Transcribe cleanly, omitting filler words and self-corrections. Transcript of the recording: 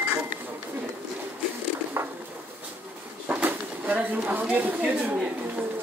Кӕрӕдзи следует, следует.